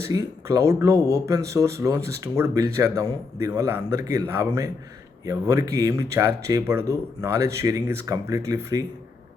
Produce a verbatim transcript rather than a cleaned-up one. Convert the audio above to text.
క్లౌడ్లో open source loan system కూడా build చేద్దాము. దీనివల్ల అందరికీ లాభమే, ఎవరికి ఏమీ ఛార్జ్ చేయబడదు. Knowledge sharing is completely free.